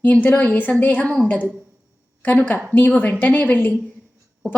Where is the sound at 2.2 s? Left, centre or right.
Left.